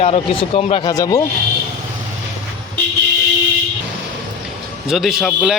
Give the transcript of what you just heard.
আরও কিছু কম রাখা যাব। যদি সবগুলো।